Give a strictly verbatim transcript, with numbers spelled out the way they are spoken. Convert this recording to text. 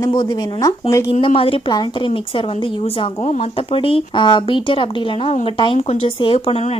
போது வேணும்னா உங்களுக்கு இந்த மாதிரி பிளானட்டரி மிக்சர் வந்து யூஸ் ஆகும். மற்றபடி பீட்டர் அப்படி இல்லைன்னா உங்கள் டைம் கொஞ்சம் சேவ் பண்ணணும்னு.